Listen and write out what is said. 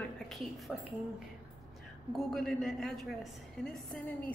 I keep fucking Googling the address and it's sending me.